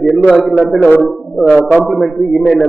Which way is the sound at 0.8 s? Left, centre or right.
Left.